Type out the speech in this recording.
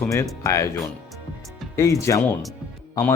আয়োজন। এই যেমন।